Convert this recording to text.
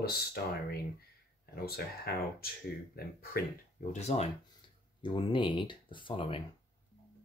Polystyrene and also how to then print your design. You will need the following.